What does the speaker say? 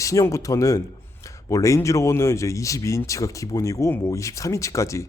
신형부터는 뭐 레인지로버는 이제 22인치가 기본이고 뭐 23인치까지.